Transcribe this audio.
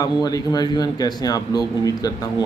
अस्सलामुअलैकुम एवरीवन, कैसे हैं आप लोग? उम्मीद करता हूँ।